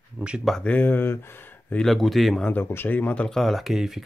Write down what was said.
مشيت بحذاه، il a goûté معناتها كل شيء، معناتها لقاها الحكاية.